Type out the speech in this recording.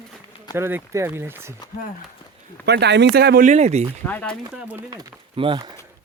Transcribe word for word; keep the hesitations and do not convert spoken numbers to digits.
चलो, देखते हैं अभी, let's see. पण टायमिंगचं काय बोलली नाही ती. नाही, टायमिंग तर बोलली नाही. मग.